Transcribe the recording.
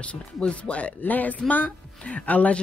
So that was what, last month? Allegedly.